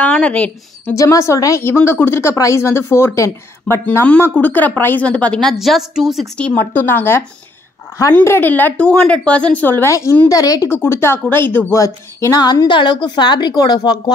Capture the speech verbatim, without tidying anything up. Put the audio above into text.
Rate நிஜமாக சொல்கிறேன். இவங்க கொடுத்துருக்க ப்ரைஸ் வந்து four ten, but நம்ம கொடுக்குற ப்ரைஸ் வந்து பார்த்தீங்கன்னா just two sixty மட்டும்தாங்க. ஹண்ட்ரட் இல்லை two hundred percent சொல்லுவேன், இந்த ரேட்டுக்கு கொடுத்தா கூட இது ஒர்த். ஏன்னா அந்த அளவுக்கு ஃபேப்ரிக்கோட.